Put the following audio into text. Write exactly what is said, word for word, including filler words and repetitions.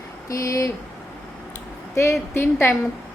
की ते तीन टाईम.